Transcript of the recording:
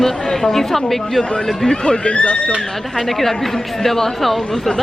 İnsan bekliyor böyle büyük organizasyonlarda. Her ne kadar bizimkisi devasa olmasa da.